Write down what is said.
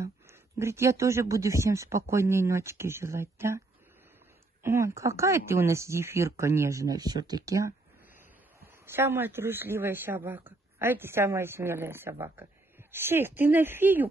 Говорит, я тоже буду всем спокойной ночки желать, да? Ой, какая ты у нас зефирка нежная все-таки, а? Самая трусливая собака. А это самая смелая собака. Шейх, ты на фею?